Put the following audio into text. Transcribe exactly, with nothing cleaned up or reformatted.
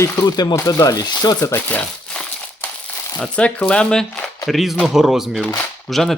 І крутимо педалі. Що це таке? А це клеми різного розміру. Вже не